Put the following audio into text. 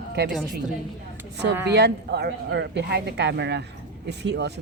Chemistry. So beyond or behind the camera, is he also